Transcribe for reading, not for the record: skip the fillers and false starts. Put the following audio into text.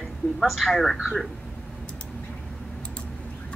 We must hire a crew.